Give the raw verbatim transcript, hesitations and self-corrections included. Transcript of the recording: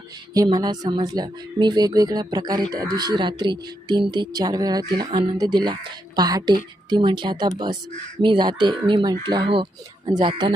हे मला समजलं. मी वेगवेगळ्या प्रकारे त्या दिवशी रात्री तीन ते चार वेळा तिला आनंद दिला. पहाटे ती म्हटली, आता बस, मी जाते. मी म्हटलं हो. जाताना.